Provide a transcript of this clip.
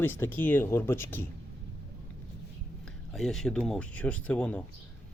Ось такі горбачки. А я ще думав, що ж це воно.